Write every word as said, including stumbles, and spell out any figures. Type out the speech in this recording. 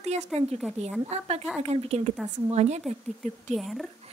Tias dan juga Dean, apakah akan bikin kita semuanya dag-dig-dug der?